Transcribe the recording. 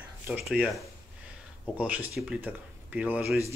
То, что я около 6 плиток переложу здесь.